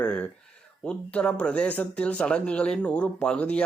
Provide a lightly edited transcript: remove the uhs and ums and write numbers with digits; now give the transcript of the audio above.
உத்தரப்பிரதேசத்தில் சடங்குகளின் ஒரு பகுதியாக.